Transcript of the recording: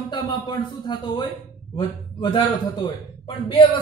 ક્ષમતામાં પણ શું થતો હોય? વધારો થતો હોય. પણ બે.